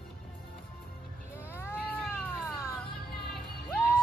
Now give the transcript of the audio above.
Yeah!